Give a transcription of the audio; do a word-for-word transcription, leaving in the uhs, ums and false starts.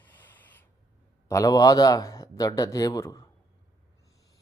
ಬಲವಾದ ದೊಡ್ಡ ದೇವರು.